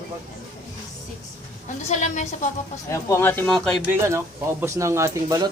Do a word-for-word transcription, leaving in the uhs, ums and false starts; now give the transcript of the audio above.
Six. Ando sa lamesa, papapas. Ayan po ang ating mga kaibigan, no? Paubos ng ating balot.